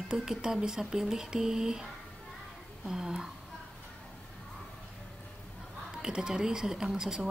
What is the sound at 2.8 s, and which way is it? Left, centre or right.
Speech, centre.